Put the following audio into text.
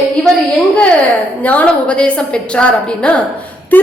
இவர் எங்க ஞான உபதேசம் பெற்றார் அப்படின்னா,